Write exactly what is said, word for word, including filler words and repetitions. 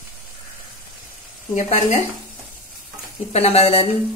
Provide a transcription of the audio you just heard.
இங்க பாருங்க, இப்ப நம்ம அதுல இருந்து